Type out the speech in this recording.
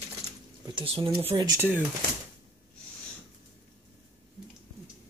Put this one in the fridge too.